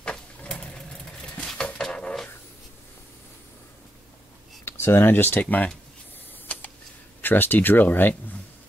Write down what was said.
So then I just take my trusty drill, right?